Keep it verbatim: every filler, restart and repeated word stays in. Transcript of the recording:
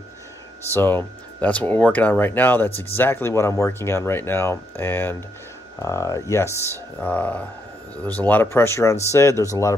So that's what we're working on right now. That's exactly what I'm working on right now. And uh, yes, uh, there's a lot of pressure on Sid. There's a lot of